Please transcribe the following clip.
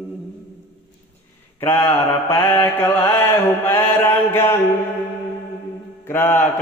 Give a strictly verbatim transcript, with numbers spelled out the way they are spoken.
Kra rape kal ai hum erang gang. Kra.